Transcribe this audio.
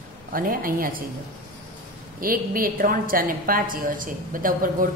અને અહીંયા છે 1, 2, 3, 4 ને 5 ય છે. બધા ઉપર ગોળ.